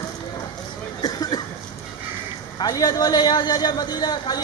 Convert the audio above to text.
खाली हाथ वाले यहाँ से आ जाए मदीना खाली।